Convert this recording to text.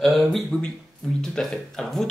Oui, tout à fait. Alors vous